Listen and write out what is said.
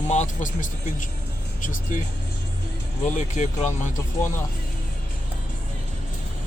Мат восьмиступінчастий, великий екран магнітофона.